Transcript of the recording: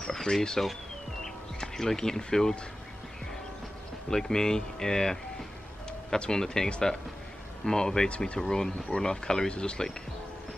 For free. So if you like eating food like me, that's one of the things that motivates me to run, burn off calories, is just like